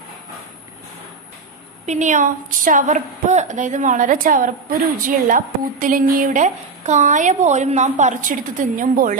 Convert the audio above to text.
പിന്നെയോ ചവർപ്പ്, അതായത് വളരെ ചവർപ്പ് രുചിയുള്ള പൂത്തിലിഞ്ഞിയുടെ കായ പോലും നാം പറിച്ചെടുത്ത് തിന്നുമ്പോൾ.